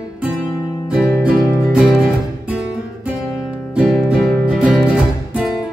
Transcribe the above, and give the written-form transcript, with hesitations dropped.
(no speech)